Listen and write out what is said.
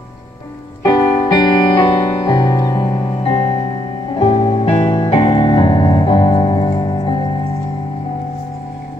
(no speech)